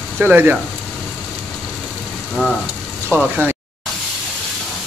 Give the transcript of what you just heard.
再来一点，啊，炒好看。